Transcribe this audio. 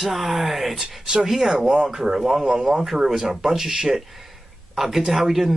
Sides. So he had a long career, long, long, long career, was in a bunch of shit. I'll get to how he did in